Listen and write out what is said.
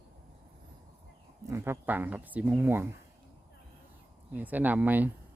ผักปังครับสีม่วงๆนี่ใส่น้ำไหม